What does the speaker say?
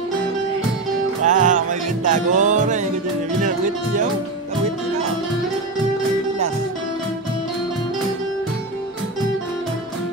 Ah, mari kita goreng kerja dia. Bila nak berhenti tau? Tak berhenti tak. Last.